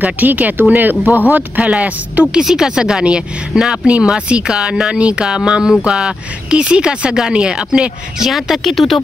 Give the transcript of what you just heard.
ठीक है, तूने बहुत फैलाया, तू किसी का सगा नहीं है, ना अपनी मासी का, नानी का, मामू का, किसी का सगा नहीं है अपने, यहाँ तक कि तू तो।